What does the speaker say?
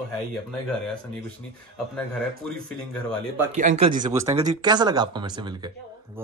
है ही, अपना ही घर है, ऐसा नहीं कुछ नहीं, अपना घर है, पूरी फीलिंग घर वाली है। बाकी अंकल जी से पूछते हैं, अंकल जी कैसा लगा आपको मेरे से मिलकर?